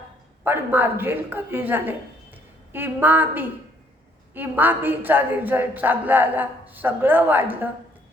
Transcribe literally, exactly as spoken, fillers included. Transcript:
पण मार्जिन कमी झाले. इमामी इमामीचा रिझल्ट चांगला आला, सगळं वाढलं.